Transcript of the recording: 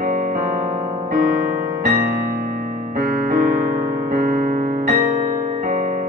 (no speech)